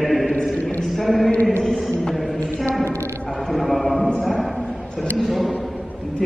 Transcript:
Antsika kristiana hoe ankizy ny fitiavana ary tena marina mihitsy izany satria izao ny.